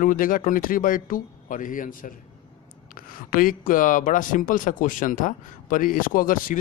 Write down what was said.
देगा 23/2 और यही आंसर है। तो एक बड़ा सिंपल सा क्वेश्चन था, पर इसको अगर सीरियस।